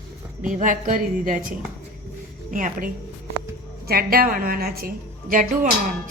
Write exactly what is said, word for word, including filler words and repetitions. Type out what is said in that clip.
બે ભાગ કરી દીધા છે ને આપણે જાડા વણવાના છે, જાડું વણવાનું.